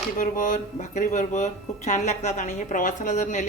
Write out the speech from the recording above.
बरोबर भाकरीबरोबर खूप छान लागतात आणि हे प्रवासाला जर नेले.